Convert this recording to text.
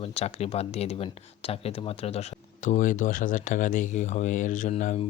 চাকরি বাদ দিয়ে দিবেন। চাকরিতে মাত্র 10। তো এই 10,000 টাকা দিয়ে কী হবে? এর জন্য আমি।